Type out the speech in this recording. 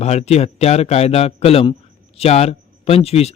भारतीय हत्यार कायदा कलम 4, 25.